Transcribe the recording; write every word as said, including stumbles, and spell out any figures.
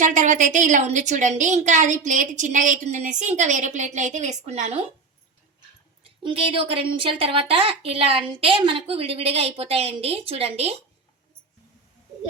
తర్వాత అయితే ఇలా ఉంది చూడండి. ఇంకా అది ప్లేట్ చిన్నగా అవుతుంది అనేసి ఇంకా వేరే ప్లేట్లో అయితే వేసుకున్నాను. ఇంకా ఇది ఒక రెండు నిమిషాల తర్వాత ఇలా అంటే మనకు విడివిడిగా అయిపోతాయండి చూడండి.